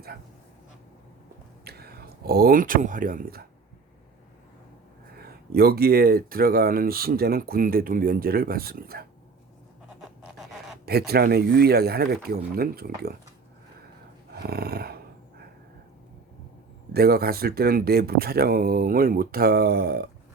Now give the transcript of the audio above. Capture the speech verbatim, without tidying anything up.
엄청 화려합니다. 여기에 들어가는 신자는 군대도 면제를 받습니다. 베트남에 유일하게 하나밖에 없는 종교. 어, 내가 갔을 때는 내부 촬영을 못하.